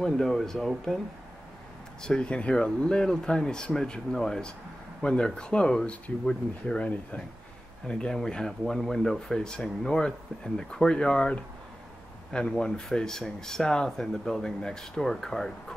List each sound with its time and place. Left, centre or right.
0.0 s speech: centre
2.0 s speech: centre